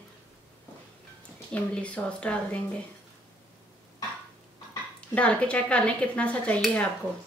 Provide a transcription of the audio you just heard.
इमली सॉस डाल देंगे। डाल के चेक कर लें कितना सा चाहिए है आपको।